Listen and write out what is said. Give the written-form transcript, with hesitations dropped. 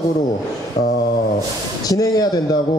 진행해야 된다고.